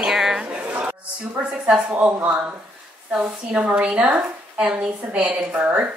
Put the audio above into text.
Here. Super successful alum, Celestino Marina and Lisa Vandenberg.